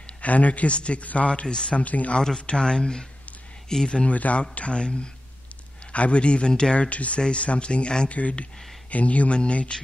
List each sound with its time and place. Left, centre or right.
0.2 s speech: left
1.8 s speech: left
2.1 s speech: left
4.1 s speech: left
4.4 s speech: left
7.2 s speech: left
8.1 s speech: left
9.3 s speech: left